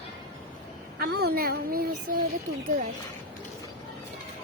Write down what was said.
আম্মু না, আমি হচ্ছে ওটা তুলতে যাই।